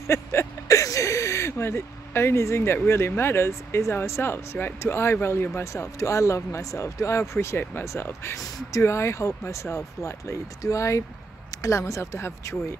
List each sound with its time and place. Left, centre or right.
0.0 s a sound: left
3.1 s speech: left
5.6 s speech: left
8.4 s speech: left
8.8 s speech: left